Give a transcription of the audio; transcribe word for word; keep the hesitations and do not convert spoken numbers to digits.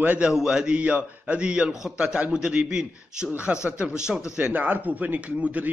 وهذا هو، هذه هي هذه هي الخطة تاع المدربين، خاصة في الشوط الثاني. نعرفوا فانيك المدرب.